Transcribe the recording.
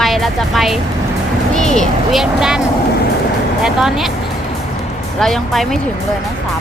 เราจะไป ที่เวียงจันทน์ แต่ตอนเนี้ย เรายังไปไม่ถึงเลยนะ